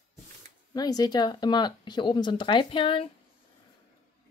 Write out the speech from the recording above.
Na, ihr seht ja immer, hier oben sind 3 Perlen.